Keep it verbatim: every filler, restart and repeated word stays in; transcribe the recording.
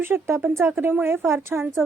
शकता, पण साखरेमुळे फार छान चव.